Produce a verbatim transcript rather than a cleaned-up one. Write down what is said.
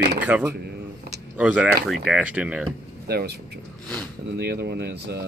Cover? Two. Or was that after he dashed in there? That was from two. And then the other one is uh,